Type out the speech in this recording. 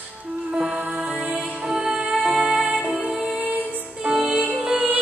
My head is.